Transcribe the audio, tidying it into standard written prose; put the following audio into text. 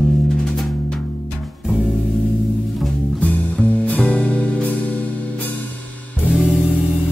(no speech)